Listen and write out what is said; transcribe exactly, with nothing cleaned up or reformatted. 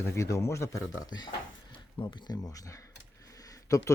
На відео можна передати? Мабуть, не можна. Тобто.